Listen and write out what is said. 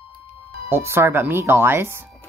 Oh, sorry about me, guys.